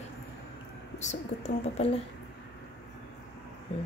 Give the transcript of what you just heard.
So, gutom pa pala.